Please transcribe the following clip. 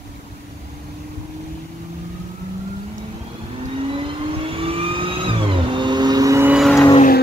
(no speech)